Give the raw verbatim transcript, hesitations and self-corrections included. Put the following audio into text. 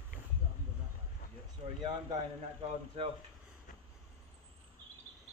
Yeah, sorry, yeah, I'm going in that garden, self.